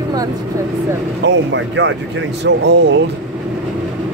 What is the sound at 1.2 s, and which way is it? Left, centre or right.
Speech, right.